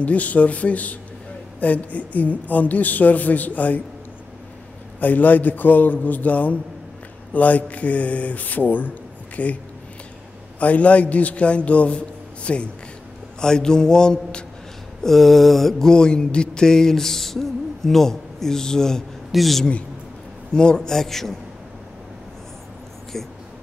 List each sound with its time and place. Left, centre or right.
0.0 s a man's voice: left
5.0 s a man's voice: left
10.6 s a man's voice: left
13.4 s mantra: centre
15.0 s mantra: centre
19.3 s speech: centre
20.5 s mantra: centre
23.1 s speech: centre